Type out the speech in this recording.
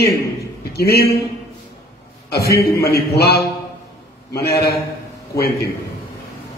Pikininu, a fim di manipulau manera ku e ntindi.